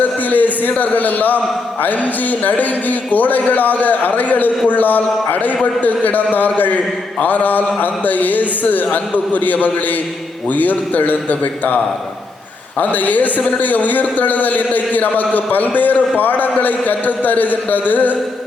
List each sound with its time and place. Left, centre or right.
0.0 s a sound: left
0.8 s a man's voice: left
12.8 s a man's voice: left